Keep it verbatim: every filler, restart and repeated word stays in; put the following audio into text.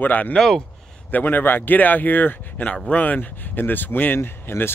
What I know that whenever I get out here and I run in this wind and this